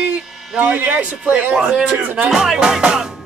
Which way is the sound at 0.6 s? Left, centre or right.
Right.